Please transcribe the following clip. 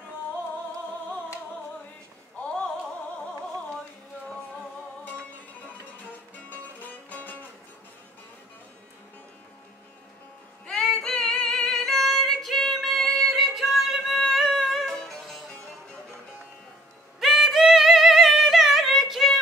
Oy, oy, oy. Dediler ki Meyrik ölmüş. Dediler ki.